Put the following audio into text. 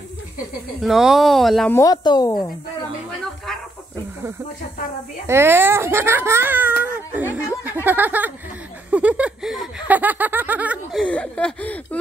No, la moto. Pero a mí buenos carros, papito. No chatarras viejas.